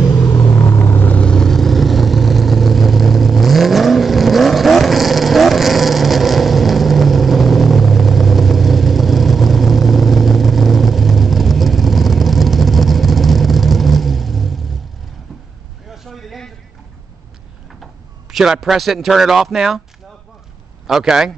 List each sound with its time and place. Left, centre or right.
0.0 s rumble: left
0.9 s vehicle: centre
15.9 s vehicle: centre
18.3 s speech: centre
20.8 s speech: centre